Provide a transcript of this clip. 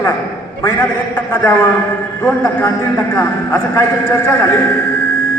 महिन्याला 1% द्यावा, 2%, 3% असं काहीतरी चर्चा झाली.